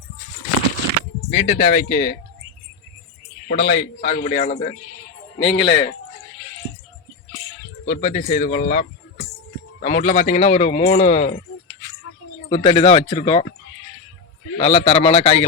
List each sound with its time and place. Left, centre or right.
1.4 s speech: left
3.5 s a man's voice: left
7.9 s a man's voice: left
12.5 s speech: centre
14.6 s a man's voice: centre